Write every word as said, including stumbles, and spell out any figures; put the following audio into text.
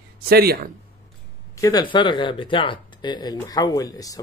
سريعا كده الفرغة بتاعة المحول.